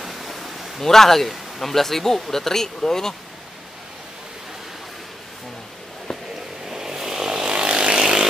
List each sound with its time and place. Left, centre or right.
0.0 s a sound: centre
0.8 s speech: centre
6.6 s vehicle: centre
7.4 s vehicle: right